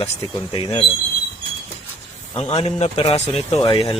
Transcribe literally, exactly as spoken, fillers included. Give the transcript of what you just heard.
Plastic container. Ang anim na piraso nito ay.